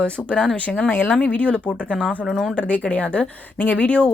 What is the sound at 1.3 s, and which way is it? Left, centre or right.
Speech, left.